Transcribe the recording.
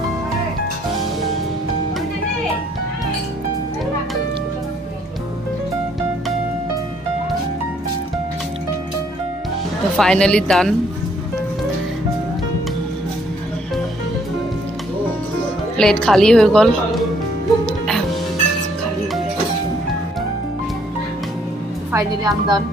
To finally done. Plate khali hoi gol. Finally, I'm done.